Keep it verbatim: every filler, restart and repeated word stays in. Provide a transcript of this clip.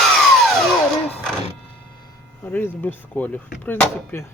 Ну, рис. Рис без сколів. В принципі,